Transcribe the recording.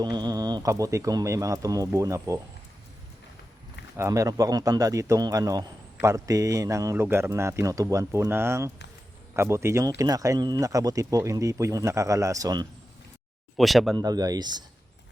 Yung kabuti kung may mga tumubo na po. Meron po akong tanda ditong parte ng lugar na tinutubuan po ng kabuti. Yung kinakain na kabuti po, hindi po yung nakakalason. Po siya banda, guys.